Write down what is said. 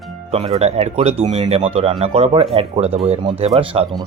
টমেটোটা অ্যাড করে 2 মিনিটের মতো রান্না করার পর অ্যাড করে দেবো এর মধ্যে এবার স্বাদ।